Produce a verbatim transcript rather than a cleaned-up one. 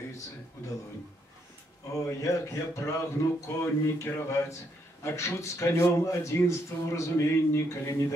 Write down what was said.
У далонь. О, як я прагну коньмі кіраваць, адчуць з канём адзінства ў разуменні, калі не.